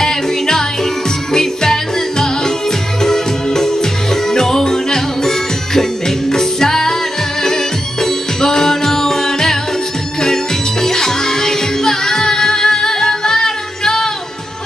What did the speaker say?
Every night we fell in love. No one else could make me sadder, but no one else could reach me high above. I don't know.